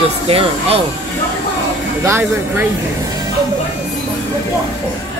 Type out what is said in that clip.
Just staring. Oh, his eyes are crazy.